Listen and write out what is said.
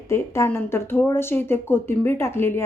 त्यानंतर थोडीशी इथे कोथिंबीर टाकलेली.